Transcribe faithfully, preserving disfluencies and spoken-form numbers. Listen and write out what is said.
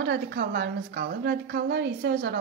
Radikallarımız qalıb. Radikallar isə öz aralarında